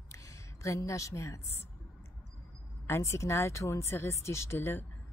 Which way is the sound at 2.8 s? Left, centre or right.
Left.